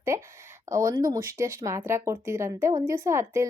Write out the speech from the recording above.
ಒಂದು ಮುಷ್ಟಿಯಷ್ಟು ಮಾತ್ರ ಕೊಡ್ತಿದ್ರಂತೆ. ಒಂದು ದಿವಸ ಅತ್ತೆ.